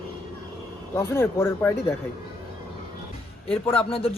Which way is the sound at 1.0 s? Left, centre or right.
Centre.